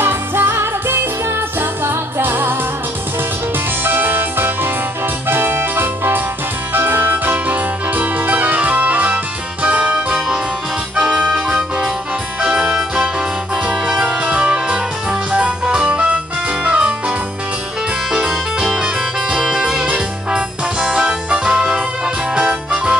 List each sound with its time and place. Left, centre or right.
0.0 s music: right
3.8 s music: right
18.1 s music: centre